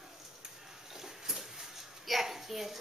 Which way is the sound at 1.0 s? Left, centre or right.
Centre.